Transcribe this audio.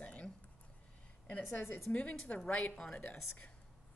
Same. And it says it's moving to the right on a desk.